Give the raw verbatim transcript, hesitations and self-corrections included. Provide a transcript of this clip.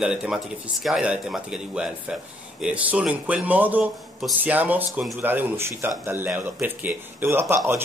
Dalle tematiche fiscali, dalle tematiche di welfare. Eh, solo in quel modo possiamo scongiurare un'uscita dall'euro, perché l'Europa oggi